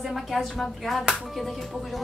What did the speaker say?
Fazer maquiagem de madrugada, porque daqui a pouco eu já vou